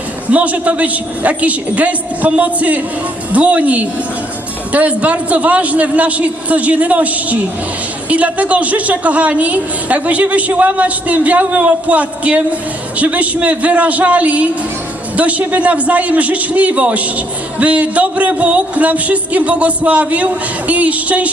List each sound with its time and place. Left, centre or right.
0.3 s a man's voice: right